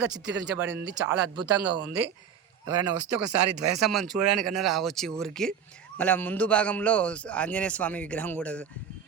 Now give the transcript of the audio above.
చిత్రీకరించబడింది. చాలా అద్భుతంగా ఉంది. ఎవరైనా వస్తే ఒకసారి ధ్వజస్తంభం చూడడానికైనా రావచ్చు ఈ ఊరికి. మళ్ళీ ముందు భాగంలో ఆంజనేయ స్వామి విగ్రహం కూడా.